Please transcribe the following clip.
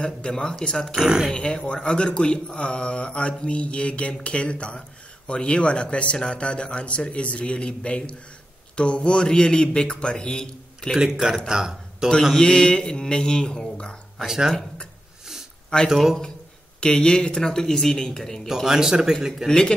दिमाग के साथ खेल रहे हैं और अगर कोई आदमी ये गेम खेलता और ये वाला क्वेश्चन आता, the answer is really big, तो वो रियली बिग पर ही क्लिक करता, तो ये नहीं होगा। अच्छा, I think कि ये इतना तो इजी नहीं करेंगे, तो आंसर पे क्लिक करें। लेकिन।